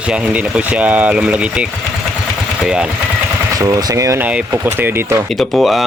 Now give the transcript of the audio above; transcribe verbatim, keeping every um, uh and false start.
Siya, hindi na po siya lumalagitik. So yan. So sa ngayon ay focus tayo dito. Ito po ang